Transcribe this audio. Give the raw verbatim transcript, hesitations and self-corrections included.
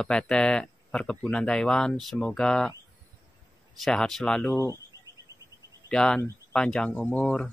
P T Perkebunan Taiwan, semoga sehat selalu dan panjang umur.